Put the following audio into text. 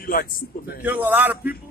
Like Superman. To kill a lot of people.